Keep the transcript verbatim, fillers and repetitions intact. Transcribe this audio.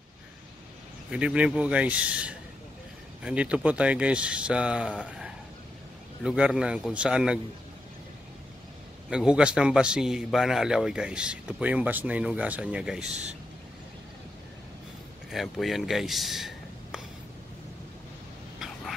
Good evening po, guys. Nandito po tayo, guys, sa lugar na kung saan nag naghugas ng bus si Ivana Alawi, guys. Ito po yung bus na hinugasan niya, guys. Ayan po yan, guys.